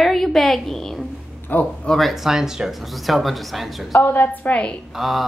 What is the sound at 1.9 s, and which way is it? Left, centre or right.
Speech, centre.